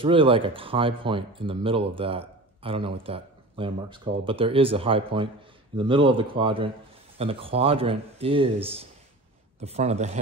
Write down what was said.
It's really like a high point in the middle of that. I don't know what that landmark's called, but there is a high point in the middle of the quadrant, and the quadrant is the front of the head.